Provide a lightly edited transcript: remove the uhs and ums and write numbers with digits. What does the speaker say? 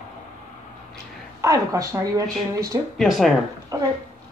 I have a question. Are you answering these too? Yes, I am. Okay.